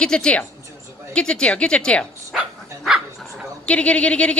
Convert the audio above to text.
Get the tail. Get the tail. Get the tail. Get it, get it, get it, get it.